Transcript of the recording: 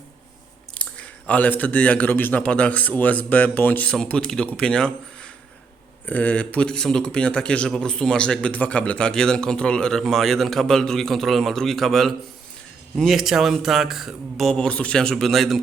Ale wtedy jak robisz na padach z USB, bądź są płytki do kupienia, płytki są do kupienia takie, że po prostu masz jakby dwa kable, tak? Jeden kontroler ma jeden kabel, drugi kontroler ma drugi kabel. Nie chciałem tak, bo po prostu chciałem, żeby na jednym